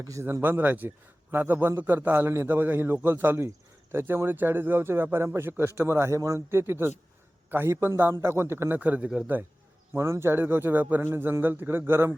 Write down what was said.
बाकी सीझन बंद राहायचे, पण आता बंद करता आलं नाही. आता बघा, ही लोकल चालू आहे, त्याच्यामुळे चाळीसगावच्या व्यापाऱ्यांपाशी कस्टमर आहे, म्हणून ते तिथं काही पण दाम टाकून तिकडनं खरेदी करताय. म्हणून चाळीसगावच्या व्यापाऱ्यांनी जंगल तिकडे गरम.